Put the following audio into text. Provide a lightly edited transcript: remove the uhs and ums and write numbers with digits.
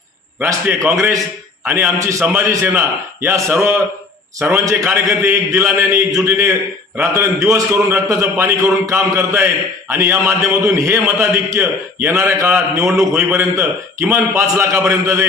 राष्ट्रीय काँग्रेस आणि आमची संभाजी सेना या सर्वांचे कार्यकर्ते एक दिलाने आणि एकजुटीने रात्रंदिवस करून, रक्ताचं पाणी करून काम करतायत आणि या माध्यमातून हे मताधिक्य येणाऱ्या काळात निवडणूक होईपर्यंत किमान 5 लाखापर्यंत जाईल.